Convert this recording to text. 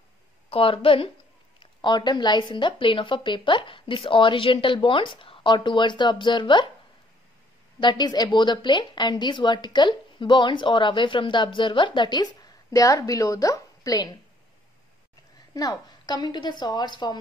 Carbon atom lies in the plane of a paper. These horizontal bonds are towards the observer, that is above the plane, and these vertical bonds are away from the observer, that is they are below the plane. Now coming to the Sawt's formula.